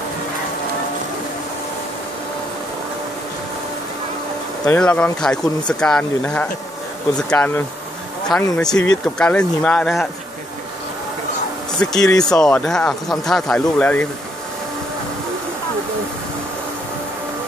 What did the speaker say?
ตอนนี้เรากำลังถ่ายคุณสการอยู่นะฮะ คุณสการ ครั้งหนึ่งในชีวิตกับการเล่นหิมะนะฮะ สกีรีสอร์ทนะฮะเขาทำท่าถ่ายรูปแล้วนี่